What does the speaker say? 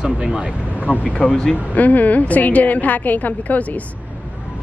Something like comfy cozy. Mm-hmm. So you didn't pack any comfy cozies?